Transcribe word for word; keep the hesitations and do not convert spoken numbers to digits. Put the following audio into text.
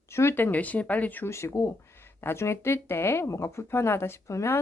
주울 땐 열심히 빨리 주우시고 나중에 뜰 때 뭔가 불편하다 싶으면.